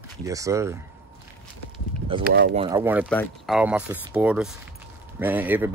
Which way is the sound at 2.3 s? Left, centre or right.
Right.